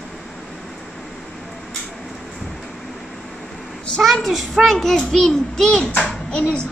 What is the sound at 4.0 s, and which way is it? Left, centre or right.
A child's voice, centre.